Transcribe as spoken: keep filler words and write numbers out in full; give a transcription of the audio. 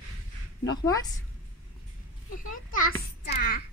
Noch was? Das da.